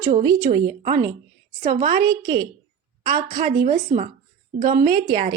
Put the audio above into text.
જોવી જોઈએ અને સવારે કે આખા દિવસમાં ગમે ત્યારે.